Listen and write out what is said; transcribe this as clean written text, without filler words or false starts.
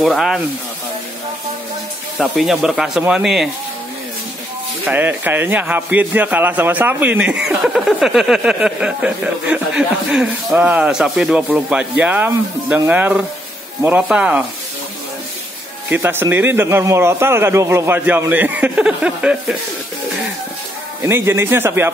Quran. Sapinya berkah semua nih. Kayaknya hafidnya kalah sama sapi nih. Wah, sapi 24 jam dengar murotal. Kita sendiri dengar murotal gak 24 jam nih. Ini jenisnya sapi apa?